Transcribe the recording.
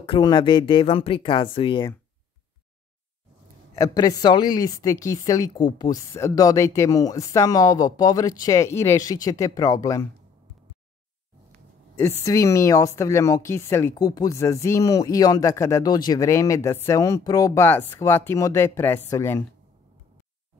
Kruna VD vam prikazuje. Presolili ste kiseli kupus, dodajte mu samo ovo povrće i rešit ćete problem. Svi mi ostavljamo kiseli kupus za zimu i onda kada dođe vreme da se on proba, shvatimo da je presoljen.